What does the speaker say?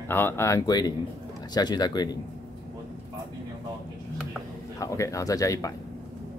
然后按按归零，下去再归零。好，OK，然后再加100。